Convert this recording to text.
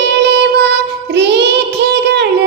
ಎಳೆವ ರೇಖೆಗಳ.